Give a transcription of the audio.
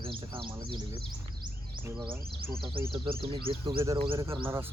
त्यांच्या कामाला गेलेले आहेत. हे बघा, छोटासा इथं जर तुम्ही गेट टुगेदर वगैरे करणार असाल.